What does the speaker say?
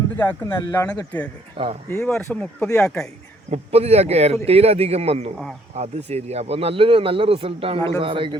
ചാക്ക് നെല്ലാണ് കിട്ടിയത്. ഈ വർഷം 30 ചാക്കായി. 30 ചാക്ക്, ഇരട്ടിയിലധികം വന്നു. അത് ശരി. അപ്പൊ നല്ല റിസൾട്ടാണല്ലോ സാറേ.